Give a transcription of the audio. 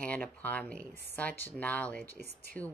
Hand upon me. Such knowledge is too